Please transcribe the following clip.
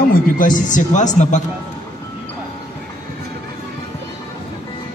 И пригласить всех вас на показ.